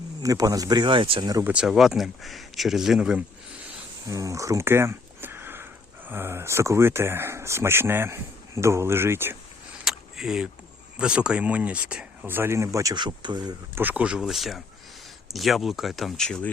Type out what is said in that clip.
Непогано зберігається, не робиться ватним чи резиновим, хрумке, соковите, смачне, довго лежить. І висока імунність. Взагалі не бачив, щоб пошкоджувалися яблука там чи листя.